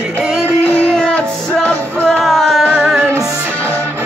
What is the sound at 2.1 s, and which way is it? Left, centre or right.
Music, centre.